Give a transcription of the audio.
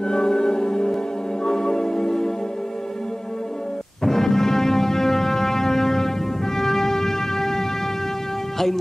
האם